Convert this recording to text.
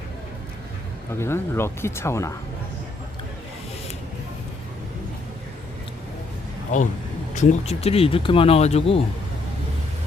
여기는 럭키 차오나. 어우, 중국집들이 이렇게 많아가지고.